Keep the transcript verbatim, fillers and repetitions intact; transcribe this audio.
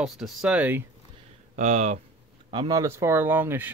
Else to say. Uh, I'm not as far along as